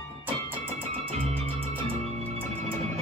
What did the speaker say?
(no speech)